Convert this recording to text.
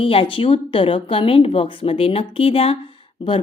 याची उत्तरं कमेंट बॉक्समध्ये नक्की द्या.